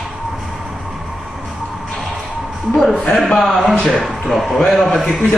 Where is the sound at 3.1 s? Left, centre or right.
Centre.